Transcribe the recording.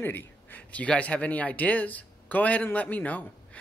If you guys have any ideas, go ahead and let me know.